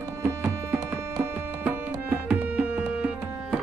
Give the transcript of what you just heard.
(no speech)